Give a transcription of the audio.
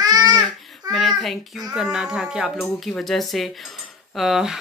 मैंने thank you करना था कि आप लोगों की वजह से।